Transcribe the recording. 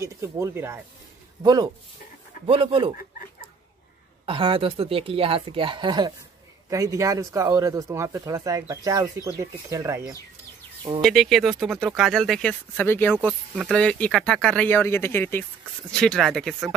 ये देखिए बोल भी रहा है, बोलो बोलो बोलो। हाँ दोस्तों देख लिया, हंस गया। कहीं ध्यान उसका और है दोस्तों, वहाँ पे थोड़ा सा एक बच्चा है उसी को देख के खेल रहा है। ये देखिए दोस्तों मतलब काजल देखिए सभी गेहूं को मतलब इकट्ठा कर रही है और ये देखिए ऋतिक छीट रहा है। देखिए।